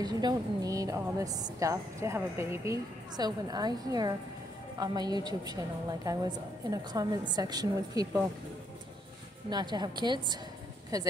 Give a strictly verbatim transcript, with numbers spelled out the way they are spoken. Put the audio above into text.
You don't need all this stuff to have a baby. So when I hear on my YouTube channel, like I was in a comment section with people not to have kids because